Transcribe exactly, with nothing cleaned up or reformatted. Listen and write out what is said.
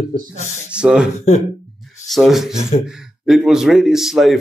So, so it was really slave.